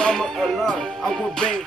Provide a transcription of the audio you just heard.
Obama alarm. I will bang.